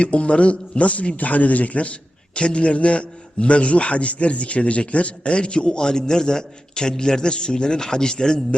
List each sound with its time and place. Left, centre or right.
0.0 s a man's voice: left